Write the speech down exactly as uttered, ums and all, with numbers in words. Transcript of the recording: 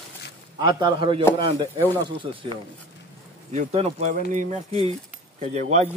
Hasta el Arroyo Grande es una sucesión. Y usted no puede venirme aquí, que llegó allí.